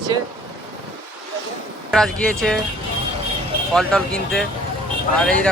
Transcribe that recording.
রাজ গিয়েছে ফল টল কিনতে। আর এই।